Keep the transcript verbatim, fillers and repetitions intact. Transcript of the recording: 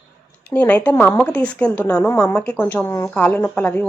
నేనైతే మా అమ్మకి తీసుకెళ్తున్నాను. మా అమ్మకి కొంచెం కాళ్ళ నొప్పులు అవి.